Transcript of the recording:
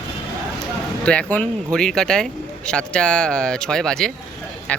তো এখন ঘড়ির কাঁটায় 7টা 6 বাজে।